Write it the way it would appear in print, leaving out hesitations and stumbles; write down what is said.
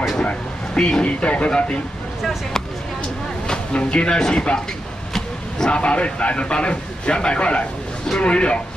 会使，比鱼肚阁较甜。2斤爱400，300咧，来200咧，200块来，师傅一条。